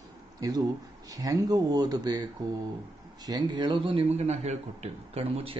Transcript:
ಇದು ಹೆಂಗೆ ಓದಬೇಕು, ಹೆಂಗೆ ಹೇಳೋದು ನಿಮಗೆ ನಾ ಹೇಳ್ಕೊಟ್ಟೆವು ಕಣ್ಮುಚ್ಚಿ.